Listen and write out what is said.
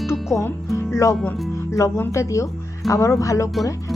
একটু কম লবণ। লবণটা দিয়েও আবারও ভালো করে।